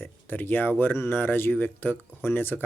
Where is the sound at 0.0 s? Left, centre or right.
Left.